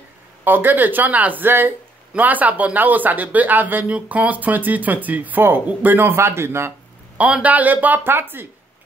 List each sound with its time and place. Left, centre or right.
0.4 s speech: right
7.2 s speech: centre